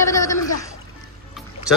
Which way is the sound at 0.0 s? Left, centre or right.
Centre.